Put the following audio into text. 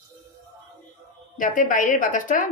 যাতে বাইরের বাতাসটা